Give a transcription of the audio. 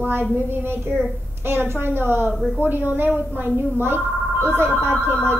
Live Movie Maker, and I'm trying to recording on there with my new mic. It's like a 5K mic.